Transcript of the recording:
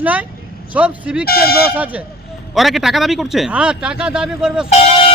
নাই, সব সিভিকের দোষ আছে। ওরা কি টাকা দাবি করছে? হ্যাঁ, টাকা দাবি করবে সবাই।